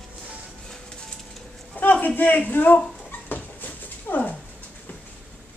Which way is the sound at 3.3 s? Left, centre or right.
Left.